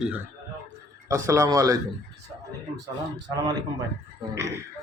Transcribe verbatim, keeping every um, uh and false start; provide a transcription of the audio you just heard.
হয়। আসসালামু আলাইকুম। ওয়ালাইকুম সালাম। সালাম আলাইকুম ভাই। হুম।